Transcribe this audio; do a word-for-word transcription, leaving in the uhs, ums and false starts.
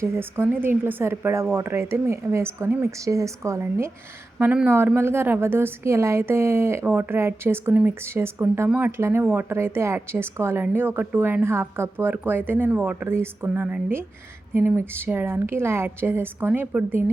చేసేసుకొని దీంట్లో సరిపడా వాటర్ అయితే వేసుకొని మిక్స్ చేసేసుకోవాలండి. మనం నార్మల్గా రవ్వ దోశకి ఎలా అయితే వాటర్ యాడ్ చేసుకుని మిక్స్ చేసుకుంటామో అట్లనే వాటర్ అయితే యాడ్ చేసుకోవాలండి. ఒక two and half cup వరకు అయితే నేను వాటర్ తీసుకున్నానండి దీన్ని మిక్స్ చేయడానికి. ఇలా యాడ్ చేసేసుకొని ఇప్పుడు దీన్ని.